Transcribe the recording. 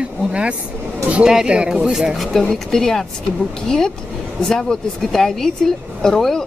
У нас желтая тарелка, роза. Выставка «Викторианский букет», завод-изготовитель Royal.